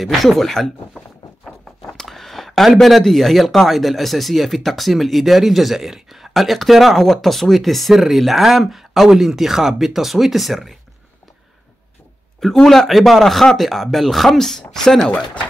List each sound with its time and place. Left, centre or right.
0.0 s speech: centre
12.6 s speech: centre
15.0 s speech: left